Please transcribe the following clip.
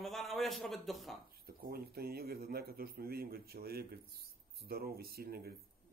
رمضان أو يشرب الدخان. Такого никто не видел, говорит, однако то, что мы видим, говорит, человек, говорит, здоровый, сильный, говорит,